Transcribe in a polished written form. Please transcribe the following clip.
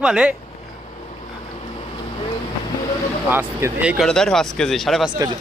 মানে 5 কেজি, এই কটা ধর 5 KG, 5.5 KG.